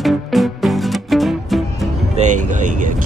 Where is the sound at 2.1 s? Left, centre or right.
Right.